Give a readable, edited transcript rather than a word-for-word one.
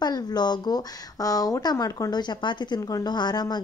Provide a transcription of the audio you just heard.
Vlog. ಊಟ ಮಾಡಿಕೊಂಡು ಚಪಾತಿ ತಿನ್ಕೊಂಡು ಆರಾಮಾಗಿ.